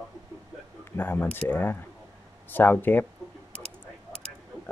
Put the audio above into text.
Là mình sẽ sao chép.